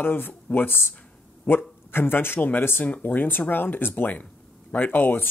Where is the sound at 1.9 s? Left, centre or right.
Left.